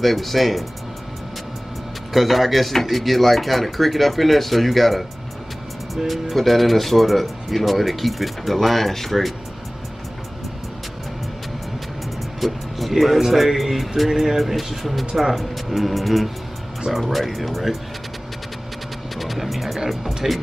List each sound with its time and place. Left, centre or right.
0.0 s speech: centre
2.1 s speech: centre
6.0 s speech: centre
12.4 s speech: centre
19.1 s music: centre
20.2 s speech: centre